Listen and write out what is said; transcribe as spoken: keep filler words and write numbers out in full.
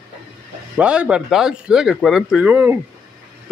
Vai, verdade, chega, quarenta e um.